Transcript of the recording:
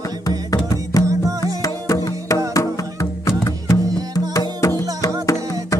में जोड़ी तो नहीं मिलत। नहीं रे नहीं मिलत।